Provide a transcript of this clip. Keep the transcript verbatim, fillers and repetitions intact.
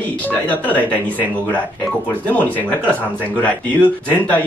私大だったら大体にせんごぐらい、えー、国公立でもにせんごひゃくからさんぜんぐらいっていう全体。